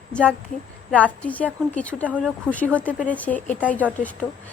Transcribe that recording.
যাকগে, রাত্রি যে এখন কিছুটা হলেও খুশি হতে পেরেছে এটাই যথেষ্ট।